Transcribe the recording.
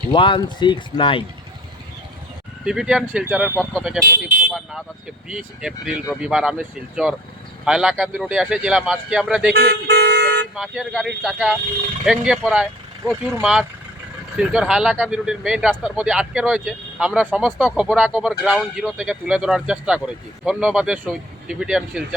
169। টিভিটেন শিলচরের পক্ষ থেকে প্রদীপ কুমার নাথ। আজকে 20 এপ্রিল রবিবার আমি শিলচর হাইলাকান্দি রোডে এসেছিলাম। আজকে আমরা দেখিয়েছি একটি মাছের গাড়ির চাকা ভেঙে পড়ায় প্রচুর মাছ শিলচর হাইলাকান্দি রোডের মেইন রাস্তার মধ্যে আটকে রয়েছে। আমরা সমস্ত খবরাখবর গ্রাউন্ড জিরো থেকে তুলে ধরার চেষ্টা করেছি। ধন্যবাদের সহিত টিভিটেন শিলচর।